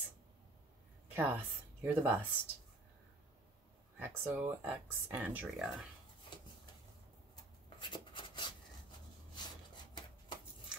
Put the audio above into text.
Kath, you're the best. XOX Andrea.